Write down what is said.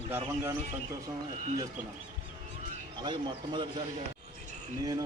గర్వంగాను సంతోషం వ్యక్తం చేస్తున్నాను. అలాగే మొట్టమొదటిసారిగా నేను.